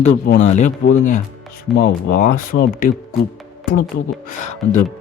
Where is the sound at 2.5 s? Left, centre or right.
Left.